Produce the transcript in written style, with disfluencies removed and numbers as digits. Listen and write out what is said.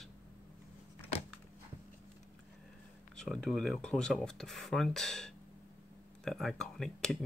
So I'll do a little close-up of the front, that iconic kidney.